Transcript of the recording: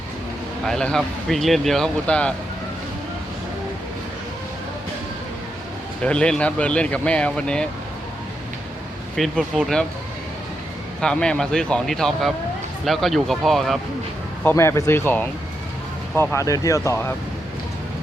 ไปแล้วครับ วิ่งเล่นเดียวครับกูต้า เดินเล่นครับ เดินเล่นกับแม่ครับวันนี้ ฟินฝุดๆครับ พาแม่มาซื้อของที่ท็อปครับ แล้วก็อยู่กับพ่อครับ พ่อแม่ไปซื้อของ พ่อพาเดินเที่ยวต่อครับ